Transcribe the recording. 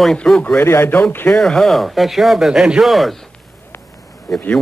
Going through, Grady. I don't care how. That's your business. And yours. If you